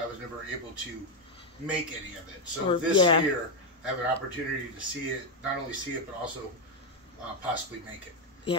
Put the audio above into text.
I was never able to make any of it. So this year, I have an opportunity to see it, not only see it, but also possibly make it.